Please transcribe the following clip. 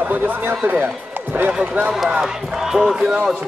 Аплодисментами приехал к нам на полуфинал.